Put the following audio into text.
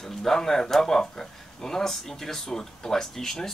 Данная добавка. Но нас интересует пластичность.